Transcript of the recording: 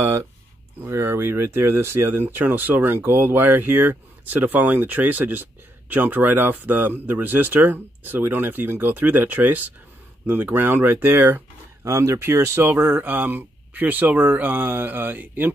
Where are we? Right there. This, yeah, the internal silver and gold wire here. Instead of following the trace, I just jumped right off the resistor, so we don't have to even go through that trace. And then the ground right there. They're pure silver.